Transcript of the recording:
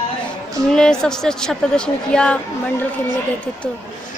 हमने सबसे अच्छा प्रदर्शन किया, मंडल खेलने गए थे तो।